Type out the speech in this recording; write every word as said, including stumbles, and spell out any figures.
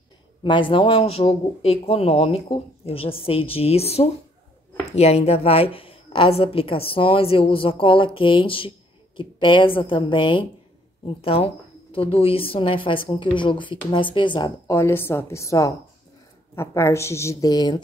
Mas não é um jogo econômico, eu já sei disso. E ainda vai as aplicações, eu uso a cola quente, que pesa também. Então, tudo isso, né, faz com que o jogo fique mais pesado. Olha só, pessoal, a parte de dentro.